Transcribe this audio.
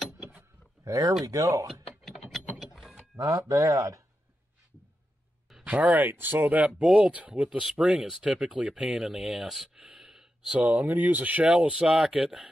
There we go. Not bad. All right, so that bolt with the spring is typically a pain in the ass. So I'm going to use a shallow socket.